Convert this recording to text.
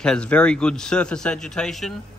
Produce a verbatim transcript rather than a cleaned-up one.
Has very good surface agitation.